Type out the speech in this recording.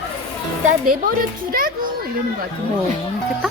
나 내버려 두라고 이러는 것 같은데. 이렇게 딱.